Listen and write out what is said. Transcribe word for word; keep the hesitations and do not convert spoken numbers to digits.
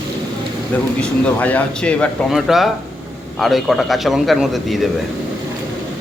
দেখুন কি সুন্দর ভাজা হচ্ছে। এবার টমেটো আর ওই কটা কাঁচা লঙ্কার মধ্যে দিয়ে দেবে।